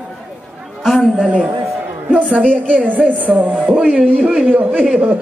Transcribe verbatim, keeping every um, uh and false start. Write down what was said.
Ándale, no sabía que eres eso. Uy, uy, uy, Dios mío.